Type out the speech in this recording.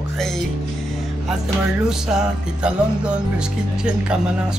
Kay Ate Marlusa, Tita London, Bill's Kitchen, Kamanang.